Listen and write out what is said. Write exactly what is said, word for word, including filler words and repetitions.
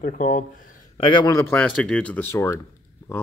They're called. I got one of the plastic dudes with the sword.